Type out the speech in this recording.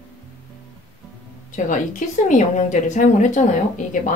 제가 이 키스미 영양제를 사용을 했잖아요. 이게